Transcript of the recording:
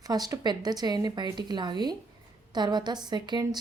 First పెద్ద చైన్ని బయటికి లాగి తర్వాత సెకండ్.